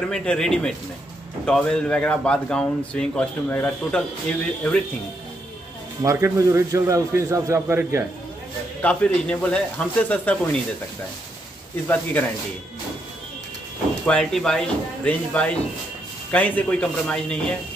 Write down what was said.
Garment है readymade में, towel वगैरह, bath gown, swimming costume वगैरह, total everything. Market में जो रेट चल रहा है उसके हिसाब से आपका रेट क्या है? काफ़ी रीजनेबल है, हमसे सस्ता कोई नहीं दे सकता है, इस बात की गारंटी है। Quality wise, range wise कहीं से कोई कंप्रोमाइज़ नहीं है।